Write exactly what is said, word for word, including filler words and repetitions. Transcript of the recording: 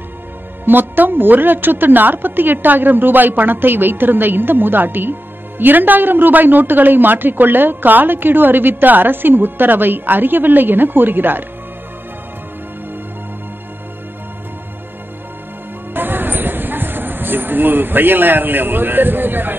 மொத்தம் ஒரு லட்சத்து நாற்பத்தி எட்டாயிரம் ரூபாய் பணத்தை வைத்திருந்த இந்த மூதாட்டி இரண்டாயிரம் ரூபாய் நோட்டுகளை மாற்றிக்கொள்ள காலக்கெடு அறிவித்த அரசின் உத்தரவை அறியவில்லை என கூறுகிறார். உங்க பையன்லாம் யாரும் இல்லையா உங்களுக்கு?